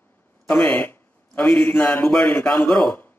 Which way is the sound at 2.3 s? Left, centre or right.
Left.